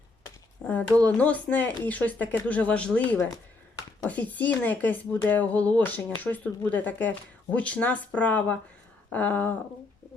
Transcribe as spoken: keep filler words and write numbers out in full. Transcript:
Е, Доленосне і щось таке дуже важливе. Офіційне якесь буде оголошення, щось тут буде таке гучна справа. Е,